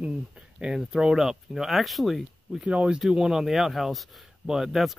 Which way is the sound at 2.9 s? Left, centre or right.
Centre.